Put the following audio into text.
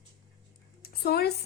Sonrasında